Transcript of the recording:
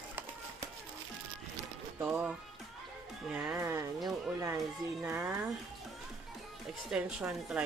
Ito. Yan. Yung Ulanzi na extension.